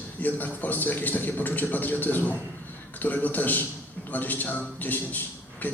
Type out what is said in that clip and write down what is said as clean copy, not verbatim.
Jednak w Polsce jakieś takie poczucie patriotyzmu, którego też 20, 10,